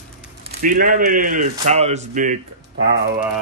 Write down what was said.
Phenomenal cosmic power.